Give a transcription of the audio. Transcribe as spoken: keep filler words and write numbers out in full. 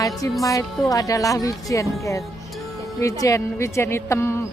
Cima itu adalah wijen, guys. Wijen, wijen hitam.